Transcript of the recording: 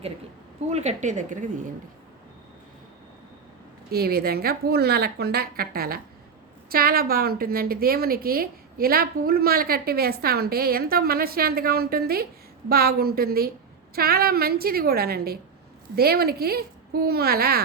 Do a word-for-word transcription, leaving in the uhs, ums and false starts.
దగ్గరికి పూలు కట్టే దగ్గరికి తీయండి. ఈ విధంగా పూలు నలగకుండా కట్టాల, చాలా బాగుంటుందండి. దేవునికి ఇలా పూలు మాల కట్టి వేస్తూ ఉంటే ఎంతో మనశ్శాంతిగా ఉంటుంది, బాగుంటుంది, చాలా మంచిది కూడానండి దేవునికి పూమాల.